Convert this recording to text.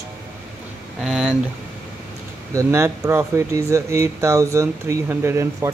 And the net profit is 8,340.